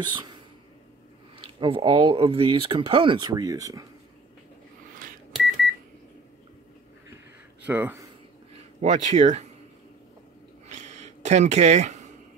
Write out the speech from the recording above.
Of all of these components we're using. So watch here, 10K.